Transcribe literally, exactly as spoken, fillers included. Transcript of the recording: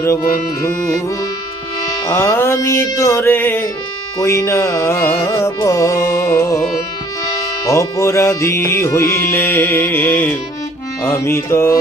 বন্ধু, আমি তোরে কই না পর। অপরাধী হইলে আমি তো।